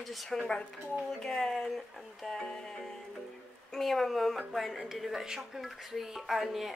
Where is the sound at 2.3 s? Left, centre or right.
Centre.